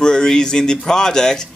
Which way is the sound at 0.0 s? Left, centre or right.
Centre.